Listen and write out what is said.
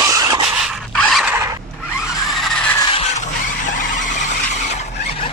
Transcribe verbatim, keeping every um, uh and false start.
(no speech)